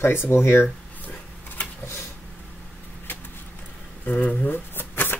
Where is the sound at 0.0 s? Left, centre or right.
Left.